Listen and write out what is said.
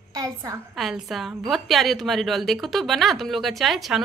Elsa. Elsa, बहुत प्यारी है तुम्हारी डॉल। देखो तो बना तुम लोग का चाय छानो।